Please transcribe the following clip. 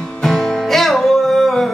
It